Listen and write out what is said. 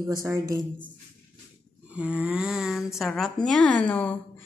Sardines. Yan, sarap niya, no?